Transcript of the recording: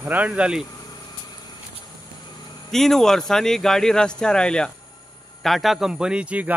हरण जाली. 3 वर्सांनी गाडी रस्त्यार आयल्या. टाटा कंपनीची.